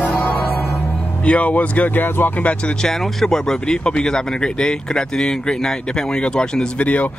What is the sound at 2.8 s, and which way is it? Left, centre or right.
Speech, centre.